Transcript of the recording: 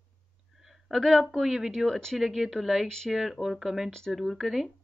अगर आपको ये वीडियो अच्छी लगे तो लाइक, शेयर और कमेंट ज़रूर करें।